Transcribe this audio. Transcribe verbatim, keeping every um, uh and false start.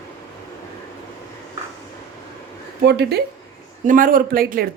போட்டுட்டு இந்த மாதிரி ஒரு பிளேட்டில் எடுத்து.